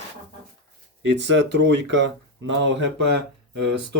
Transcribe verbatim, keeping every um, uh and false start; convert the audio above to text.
І це тройка на О Г П сто.